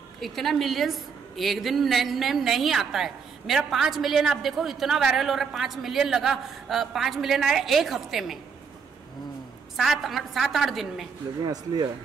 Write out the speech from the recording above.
इतना मिलियंस एक दिन में नहीं आता है। मेरा 5 मिलियन आप देखो इतना वायरल हो रहा है, 5 मिलियन लगा, 5 मिलियन आया एक हफ्ते में, 7-8 दिन में। लेकिन असली है।